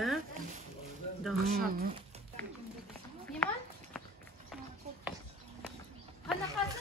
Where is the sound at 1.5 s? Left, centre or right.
Right.